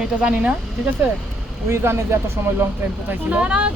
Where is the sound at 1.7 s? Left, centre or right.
Right; by 3.7 s centre.